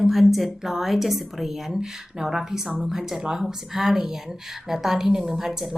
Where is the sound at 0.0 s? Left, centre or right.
Centre.